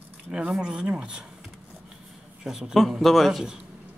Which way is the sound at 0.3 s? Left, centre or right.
Centre.